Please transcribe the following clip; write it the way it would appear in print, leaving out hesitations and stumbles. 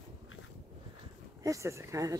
This is the kind of